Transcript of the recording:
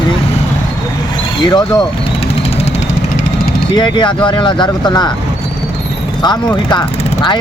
ఈరోజు సిఐటి ఆధ్వర్యంలో జరుగుతున్న సామూహిక రాయి.